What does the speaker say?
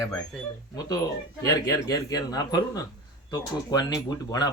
હું તો ઘેર ઘેર ઘેર ઘેર ના ફરું ને તો કોઈ કોનની બૂટ ભણા.